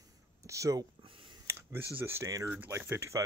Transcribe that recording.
So this is a standard like 55